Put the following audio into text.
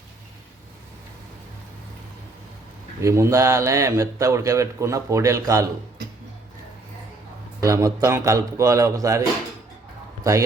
ఇది ముందాలే మెత్త ఉడకబెట్టుకున్న పొడేలు కాలు ఇలా మొత్తం కలుపుకోవాలి ఒకసారి.